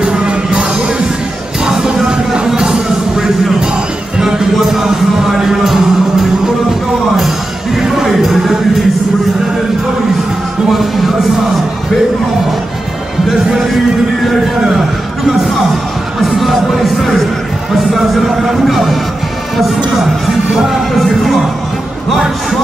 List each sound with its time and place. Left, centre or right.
0.0 s music: right
7.8 s music: centre
10.7 s a sound: centre
16.2 s music: centre
17.9 s a sound: centre
20.6 s music: centre